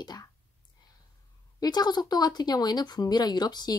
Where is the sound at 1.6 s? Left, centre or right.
Left.